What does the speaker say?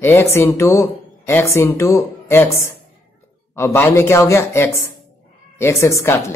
X into x into x और Y में क्या हो गया x, x x काट ले।